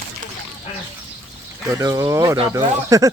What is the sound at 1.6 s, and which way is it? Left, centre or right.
Speech, centre.